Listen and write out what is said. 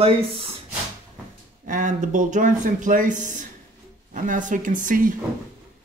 Place and the ball joints in place, and as we can see,